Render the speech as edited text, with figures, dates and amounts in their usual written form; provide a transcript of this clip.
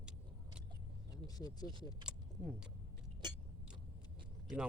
3 ขีด 4 ขีด พี่น้อง